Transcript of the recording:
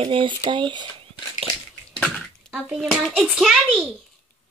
This, guys. Okay. Open your mouth. It's candy!